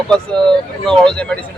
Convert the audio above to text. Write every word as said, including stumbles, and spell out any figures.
जवळपास अ, पूर्ण Waluj M I D C.